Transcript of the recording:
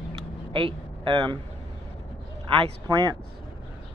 8 ice plants.